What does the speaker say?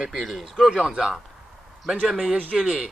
Pili z Grudziądza. Będziemy jeździli.